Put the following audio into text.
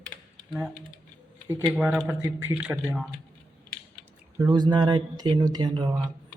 અને એક એક વારા પરથી ફિટ કરી દેવાનું. લૂઝ ના રહે તેનું ધ્યાન રાખવાનું.